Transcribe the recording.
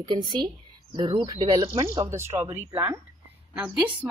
You can see the root development of the strawberry plant. Now this